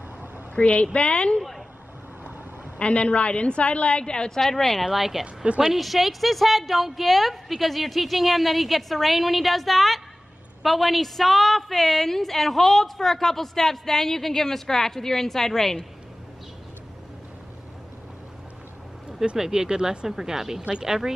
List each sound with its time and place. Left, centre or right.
0.6 s a woman's voice: left
2.8 s a woman's voice: left
4.8 s a woman's voice: centre
5.2 s a woman's voice: right
5.6 s a woman's voice: centre
19.3 s speech: centre